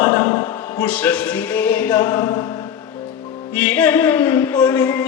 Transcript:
ഉഷസ്സിലേകാം. ഇനൻ പൊലിഞ്ഞ.